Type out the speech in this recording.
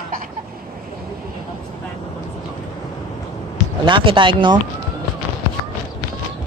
Nakita no?